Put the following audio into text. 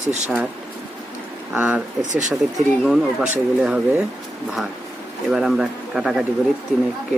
60, আর এক্সের সাথে 3 গুণ, ও পাশে গেলে হবে ভাগ। এবার আমরা কাটাকাটি করি, 3 একে।